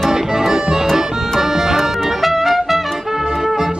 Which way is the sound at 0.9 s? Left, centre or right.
Centre.